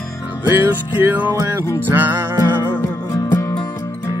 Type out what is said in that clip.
This killing time.